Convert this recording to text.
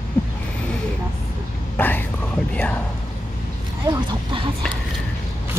아이고, 허리야. 아이고, 덥다, 가자.